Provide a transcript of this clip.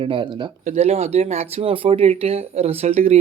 ഉണ്ടായിരുന്നില്ല. എന്തായാലും അത് മാക്സിമം എഫേർട്ട് ഇട്ട് റിസൾട്ട്.